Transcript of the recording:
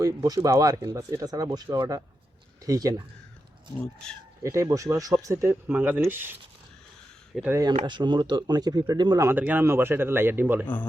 ওই বসি বাওয়া আর কিন, বাস এটা ছাড়া বসি বাওয়াটা ঠিক না। আচ্ছা। এটাই বসি বাওয়ার সবচেয়ে মাঙ্গা জিনিস। এটাই আমরা আসলে মূলত অনেকে পিঁপড়ার ডিম বলে, আমাদের গ্রাম্য ভাষায় এটা লাইয়ার ডিম বলে।